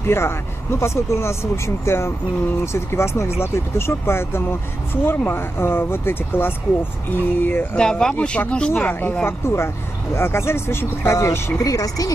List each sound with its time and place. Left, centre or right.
0.0 s speech: left
7.7 s speech: centre
8.7 s speech: left
11.6 s speech: left